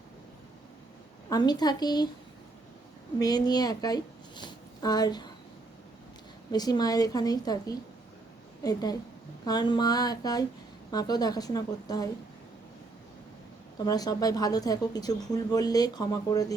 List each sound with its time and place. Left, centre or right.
1.3 s speech: centre
3.2 s speech: centre
6.5 s speech: centre
13.8 s speech: centre